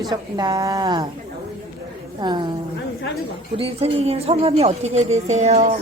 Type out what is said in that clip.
계셨구나. 우리 선생님 성함이 어떻게 되세요?